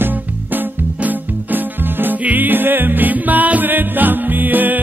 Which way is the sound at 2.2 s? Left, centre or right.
Right.